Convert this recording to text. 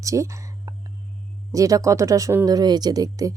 যেটা কতটা সুন্দর হয়েছে দেখতে।